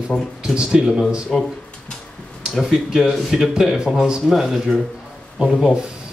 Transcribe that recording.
Från Toots Thielemans och jag fick ett brev från hans manager om det var.